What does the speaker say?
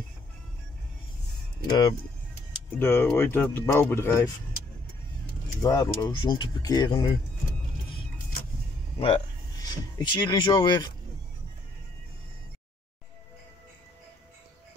Hoe heet dat, de bouwbedrijf. Het is waardeloos om te parkeren nu. Maar ik zie jullie zo weer.